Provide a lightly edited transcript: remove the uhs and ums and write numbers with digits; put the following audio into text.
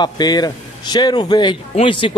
A pera. Cheiro verde, 1,50.